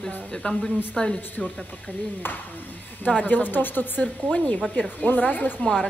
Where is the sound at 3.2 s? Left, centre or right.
Left.